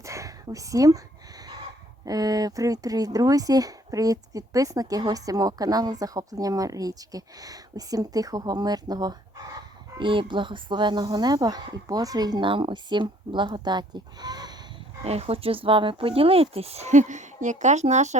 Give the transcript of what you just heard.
Усім. Привіт-привіт, друзі! Привіт, підписники, гості мого каналу Захоплення Марічки. Усім тихого, мирного і благословеного неба і Божої нам усім благодаті. Хочу з вами поділитись, яка ж наша